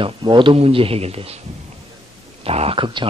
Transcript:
모든 문제 해결됐습니다. 다 걱정.